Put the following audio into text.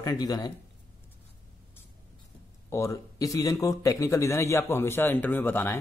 Reason है और इस रीजन को टेक्निकल रीजन है, ये आपको हमेशा इंटरव्यू में बताना है।